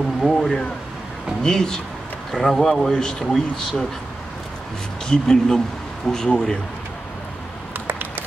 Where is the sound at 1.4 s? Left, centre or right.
Centre.